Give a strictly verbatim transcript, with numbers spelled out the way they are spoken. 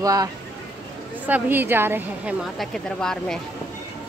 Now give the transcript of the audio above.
वाह, सभी जा रहे हैं माता के दरबार में।